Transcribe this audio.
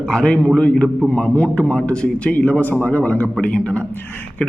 அரை முழு இடுப்பு மூட்டு மாற்று சிகிச்சை இலவசமாக வழங்கப்படுகின்றன.